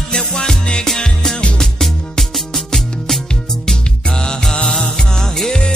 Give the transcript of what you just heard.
Lekwa nne gị anya o. Ah, eh.